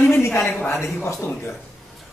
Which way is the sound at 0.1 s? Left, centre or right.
Left.